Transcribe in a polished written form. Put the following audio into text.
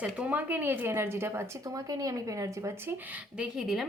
তোমাকে নিয়ে যে এনার্জিটা পাচ্ছি, তোমাকে নিয়ে আমি এনার্জি পাচ্ছি, দেখিয়ে দিলাম।